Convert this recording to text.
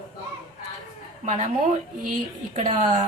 మనము ఇక్కడ.